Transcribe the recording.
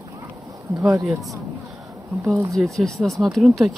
Дворец. Обалдеть. Я всегда смотрю на такие.